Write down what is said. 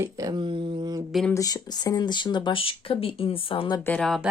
Senin dışında başka bir insanla beraber.